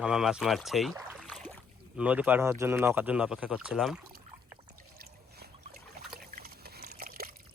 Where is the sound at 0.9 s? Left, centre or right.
Centre.